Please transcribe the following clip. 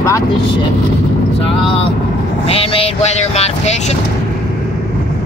About this shit. It's all man-made weather modification.